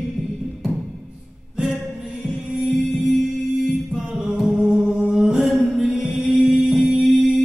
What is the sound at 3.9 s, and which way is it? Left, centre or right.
Music, centre.